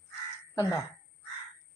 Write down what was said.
കണ്ടോ?